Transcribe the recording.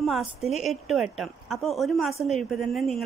മാസത്തിൽ 8 വട്ടം. അപ്പോൾ ഒരു മാസം കഴിയുമ്പോൾ തന്നെ നിങ്ങൾ